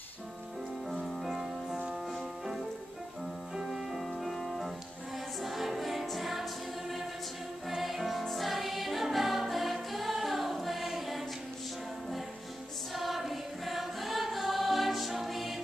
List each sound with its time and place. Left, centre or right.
0.8 s music: centre
3.6 s music: centre
12.9 s choir: centre